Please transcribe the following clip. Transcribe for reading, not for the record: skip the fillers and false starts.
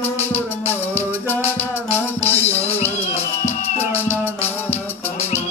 Olur mu? Canana kıyılır mı? Canana.